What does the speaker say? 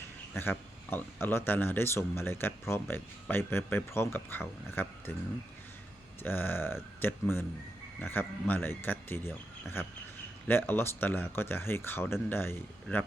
นะครับอัลลอฮฺตะอาลาได้ส่งมาลาอิกัตพร้อมไปพร้อมกับเขานะครับถึง70,000นะครับมาลาอิกัตทีเดียวนะครับ และอัลลอฮฺตะอาลาก็จะให้เขานั้นได้รับ